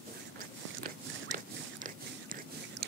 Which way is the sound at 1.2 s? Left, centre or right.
Right.